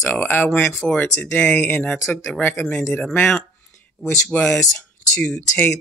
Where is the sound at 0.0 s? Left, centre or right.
Left.